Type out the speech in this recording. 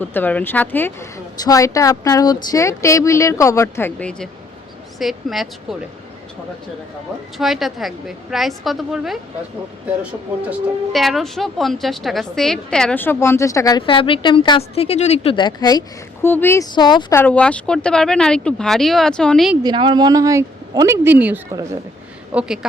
করতে পারবেন। সাথে 6টা আপনার হচ্ছে টেবিলের কভার থাকবে, এই যে সেট ম্যাচ করে। 6টা চেয়ারের কাভার। 6টা থাকবে। প্রাইস কত পড়বে? প্রাইস পড়বে 1350 টাকা। 1350 টাকা সেট, 1350 টাকা। আর ফ্যাব্রিকটা আমি কাছ থেকে যদি একটু দেখাই, খুবই সফট আর ওয়াশ করতে পারবেন, আর একটু ভারীও আছে অনেক দিন, আমার মনে হয় অনেক দিন ইউজ করা যাবে। ওকে।